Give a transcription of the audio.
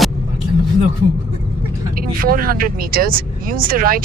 बाटला नको दाखवू. In 400 meters, use the right.